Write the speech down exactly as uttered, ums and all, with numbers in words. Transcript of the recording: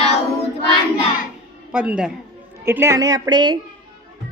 પંદર. એટલે આને આપણે.